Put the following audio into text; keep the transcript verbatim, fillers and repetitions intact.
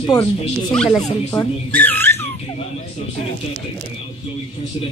Cellphone. Bisan dala cellphone.